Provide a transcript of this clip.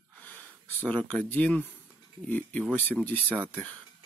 41,8.